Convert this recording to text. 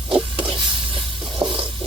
(no speech)